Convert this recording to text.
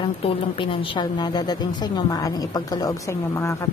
Tulong pinansyal na dadating sa inyo, maaaring ipagkaloob sa inyo, mga.